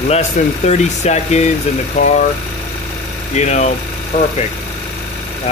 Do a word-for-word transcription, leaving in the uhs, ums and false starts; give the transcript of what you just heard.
Less than thirty seconds in the car, you know, perfect.